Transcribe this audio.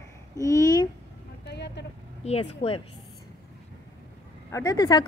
Y es jueves. Ahorita te saco.